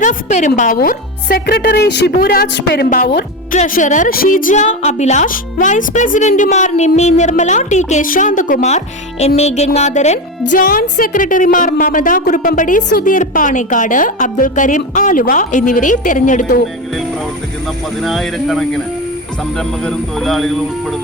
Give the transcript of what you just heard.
Perumbavoor, secretary Shiburaj Perumbavoor, treasurer Sheeja Abhilash, vice പ്രസിഡന്റുമാർ Nimmi Nirmala, TK Shantakumar, NA Gangadharan, joint സെക്രട്ടറിമാർ മമത കുറുപ്പമ്പടി, സുധീർ പാണേക്കാട്, അബ്ദുൽ കരീം ആലുവ എന്നിവരെ തെരഞ്ഞെടുത്തു. മേഖലയിൽ പ്രവർത്തിക്കുന്ന പതിനായിരക്കണക്കിന് സംരംഭകരും തൊഴിലാളികളും ഉൾപ്പെടുന്ന.